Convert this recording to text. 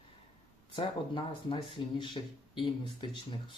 Це одна з найсильніших і містичних.